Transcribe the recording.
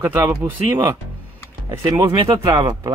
A trava por cima, ó. Aí você movimenta a trava.